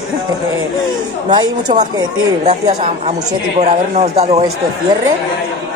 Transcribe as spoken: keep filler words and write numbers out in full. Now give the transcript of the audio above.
No hay mucho más que decir. Gracias a, a Muschietti por habernos dado este cierre.